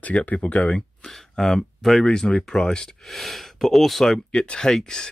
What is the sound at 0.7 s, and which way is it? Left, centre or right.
Speech, centre.